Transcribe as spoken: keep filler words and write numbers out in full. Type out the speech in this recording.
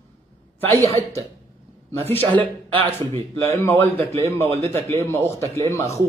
في اي حتة. مفيش اهلاوي قاعد في البيت، لا اما والدك لا اما والدتك لا اما أختك لا اما أخوك.